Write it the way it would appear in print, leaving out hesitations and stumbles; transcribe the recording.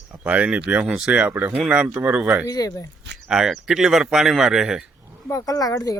આ ભાઈની ભેહું છે આપણે. શું નામ તમારું ભાઈ? વિજયભાઈ. આ કેટલી વાર પાણીમાં રહે? કલાક અડધી.